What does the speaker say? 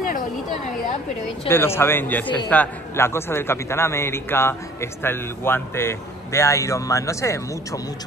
Un arbolito de Navidad, pero hecho de los Avengers. Sí. Está la cosa del Capitán América, está el guante de Iron Man, no sé, mucho, mucho.